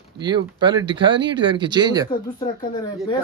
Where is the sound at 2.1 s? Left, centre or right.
Centre.